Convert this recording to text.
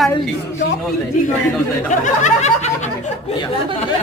She knows that. She knows that. Yeah.